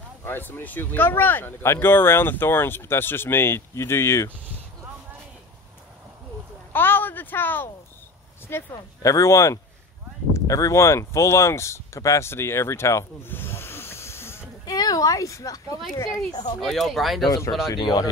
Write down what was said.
All right, somebody shoot Liam. Go run. I'd go around the thorns, but that's just me. You do you. All of the towels. Sniff them. Everyone. Everyone. Full lungs capacity, every towel. Ew, I smell. Go make sure he's sniffing. Oh, yo, Brian doesn't put on deodorant.